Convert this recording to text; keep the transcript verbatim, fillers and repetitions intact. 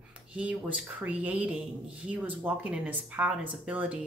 He was creating. He was walking in his power and his ability.